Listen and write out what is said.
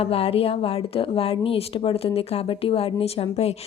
భార్య వాడిని ఇష్టపడుతుంది కాబట్టి వాడిని చంపేయ్.